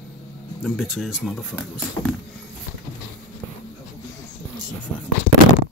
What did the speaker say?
Them bitch ass motherfuckers. So fucking.